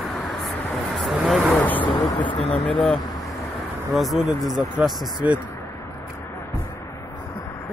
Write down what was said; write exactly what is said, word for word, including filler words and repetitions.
Устанавливают, что вот их номера разводят за красный свет.